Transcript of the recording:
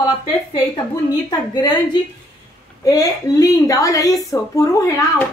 Perfeita, bonita, grande e linda. Olha isso, por R$1.